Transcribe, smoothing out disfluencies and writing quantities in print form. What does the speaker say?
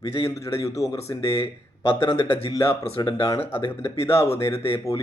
Vijay Induchoodan youth കോൺഗ്രസിന്റെ പത്തനംതിട്ട ജില്ലാ പ്രസിഡന്റാണ്. അദ്ദേഹത്തിന്റെ പിതാവ് നേരത്തെ